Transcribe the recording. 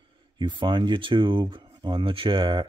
You find your tube on the chart.